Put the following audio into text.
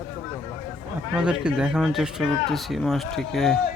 আপনাদেরকে দেখানোর চেষ্টা করতেছি মাছটিকে।